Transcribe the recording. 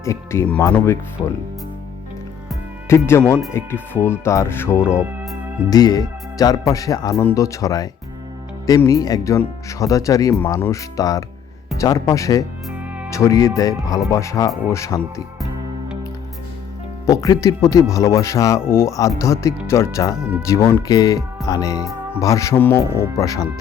একটি মানবিক ফুল। ঠিক যেমন একটি ফুল তার সৌরভ দিয়ে চারপাশে আনন্দ ছড়ায়, তেমনি একজন সদাচারী মানুষ তার চারপাশে ছড়িয়ে দেয় ভালোবাসা ও শান্তি। প্রকৃতির প্রতি ভালোবাসা ও আধ্যাত্মিক চর্চা জীবনকে আনে ভারসাম্য ও প্রশান্তি।